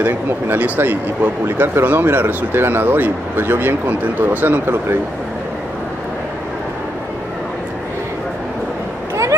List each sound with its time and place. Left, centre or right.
0.0 s speech: right